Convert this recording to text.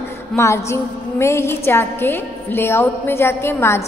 Margin में ही जाके, layout में जाके मार्जिन।